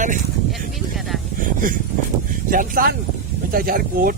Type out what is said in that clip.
แอดมินก็ได้ แขนสั้น ไม่ใช่แขนกูด